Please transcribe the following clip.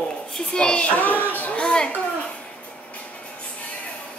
獅子。はい。